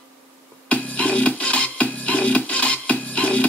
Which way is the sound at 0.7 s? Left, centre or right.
Left.